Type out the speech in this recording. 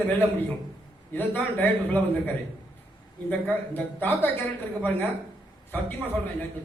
வெல்ல முடியும். இதைத்தான் டைரக்டர் சொல்ல வந்திருக்காரு. இந்த தாத்தா கேரக்டர் இருக்கு பாருங்க, சத்தியமாக சொல்கிறேன்.